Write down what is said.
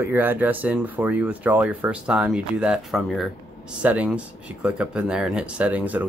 Put your address in before you withdraw your first time. You do that from your settings. If you click up in there and hit settings, it'll